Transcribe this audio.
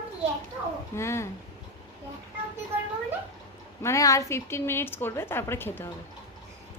হ্যাঁ, মানে আর 15 মিনিটস করবে, তারপরে খেতে হবে।